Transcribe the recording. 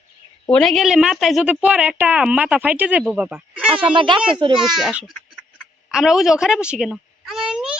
One গেলে মাথায় যদি পরে একটা আম, মাথা ফাইটে যাবো বাবা। আসো, আমরা গাছে চড়ে বসি, আসো। আমরা ওই যে ওখানে বসি কেন?